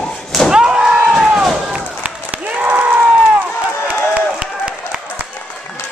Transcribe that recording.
Oh! Yeah!